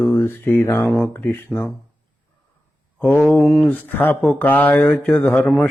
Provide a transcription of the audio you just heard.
শ্রীরামকৃষ্ণ। ওং স্থাপকায় চ।